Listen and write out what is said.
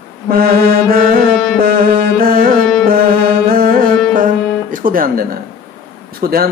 प ध प ध प ध प, इसको ध्यान देना है, इसको ध्यान।